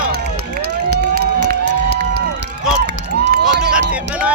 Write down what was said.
กบลิขสิทธิ์ไปเลย